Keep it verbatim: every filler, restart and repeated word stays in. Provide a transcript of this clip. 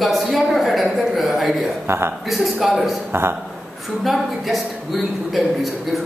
Because C R had another uh, idea. Uh-huh. Research scholars Uh-huh. should not be just doing full-time research. They should